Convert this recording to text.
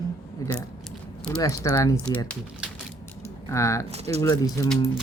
এটা এগুলো এক্সট্রা নিছি আর কি। আর এগুলো দিছে।